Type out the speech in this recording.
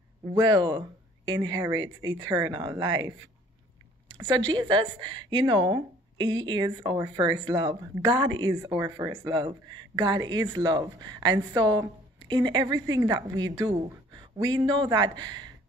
will inherit eternal life. So Jesus, he is our first love. God is our first love. God is love. And so in everything that we do, we know that